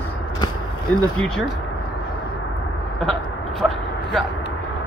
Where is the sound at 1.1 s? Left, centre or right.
Centre.